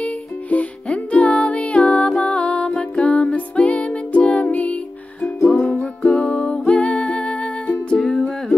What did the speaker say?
And all the ama ama come a swimming to me. Oh, we're going to a.